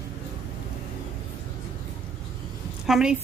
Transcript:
How many